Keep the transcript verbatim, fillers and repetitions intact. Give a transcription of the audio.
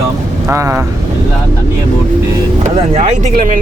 ஆ ஆ. எல்லாம் தண்ணியை போட்டு. அதான் ஞாயிற்றுக்கிழமை.